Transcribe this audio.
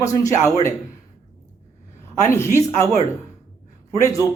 पासूनची आवड आहे आणि हीच आवड पुढे.